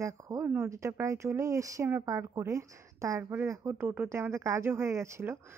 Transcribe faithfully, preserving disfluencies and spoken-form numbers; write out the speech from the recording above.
দেখো নদীটা প্রায় চলেই এসছি আমরা পার করে। তারপরে দেখো টোটোতে আমাদের কাজও হয়ে গেছিলো।